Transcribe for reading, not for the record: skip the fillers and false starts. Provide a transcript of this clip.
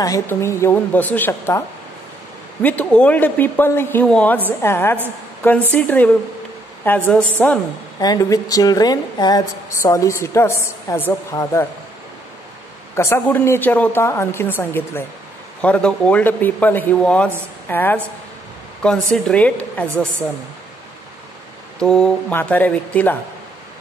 आहे, तुम्ही येऊन बसू शकता. With old people he was as considerate as a son and with children as solicitous as a father. कसा good nature होता आणखीन सांगितलंय. For the old people he was as considerate as a son. तो म्हाताऱ्या व्यक्तीला.